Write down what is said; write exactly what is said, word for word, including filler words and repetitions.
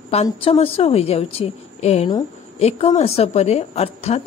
ପାଞ୍ଚ ମାସ ହୋଇଯାଉଛି। ଏଣୁ ଏକ ମାସ ପରେ ଅର୍ଥାତ୍।